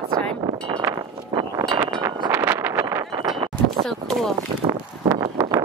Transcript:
Time. That's so cool.